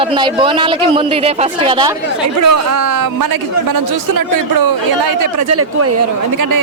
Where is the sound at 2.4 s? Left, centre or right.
Right.